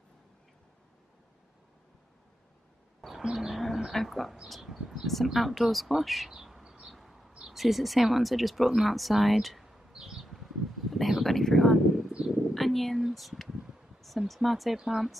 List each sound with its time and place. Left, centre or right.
3.0 s music: centre
3.3 s bird: centre
4.5 s speech: centre
6.3 s bird: centre
6.6 s a sound: centre
6.9 s a sound: centre
7.5 s speech: centre
12.1 s a sound: centre
12.5 s speech: centre